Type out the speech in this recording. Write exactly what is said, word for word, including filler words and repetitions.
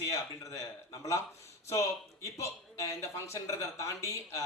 அப்படின்றத நம்பலாம். ஸோ இப்போ அஹ், இந்த ஃபங்க்ஷன்றதை தாண்டி.